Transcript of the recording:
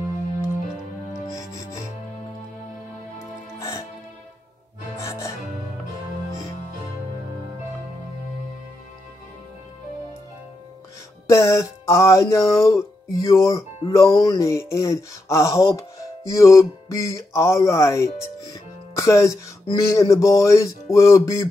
Beth, I know you're lonely and I hope you'll be alright. 'Cause me and the boys will be